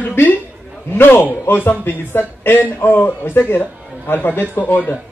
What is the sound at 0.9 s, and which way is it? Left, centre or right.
A man's voice, left.